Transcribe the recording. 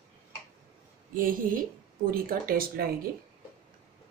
यही पूरी का टेस्ट लाएगी।